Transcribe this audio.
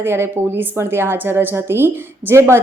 ત્યારે પોલીસ પણ ત્યાં હાજર જ હતી, જે.